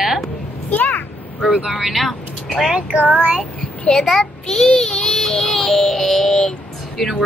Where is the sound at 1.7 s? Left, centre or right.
Centre.